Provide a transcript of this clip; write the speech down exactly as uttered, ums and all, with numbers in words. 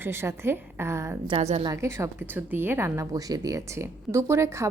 সাথে যা যা লাগে সব কিছু দিয়ে রান্না বসিয়ে দিয়েছি। দুপুরে খাবার।